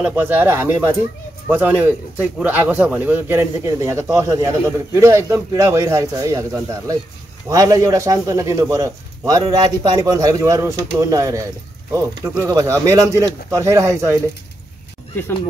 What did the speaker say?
बचाएर हामीले माथि बचाउने चाहिँ कुरो आएको छ भनेको ग्यारेन्टी चाहिँ के? यहाँको तहस यहाँ त तपाईँको पीडा एकदम पीडा भइरहेको छ है यहाँको जनताहरूलाई। उहाँहरूलाई एउटा सान्त्वना दिनु पर्यो। उहाँहरू राति पानी पर्न थालेपछि उहाँहरू सुत्नुहुन्न अहिले हो, टुक्रुको बस्छ। अब मेलम्चीले तर्साइरहेको छ अहिले। त्यसमा।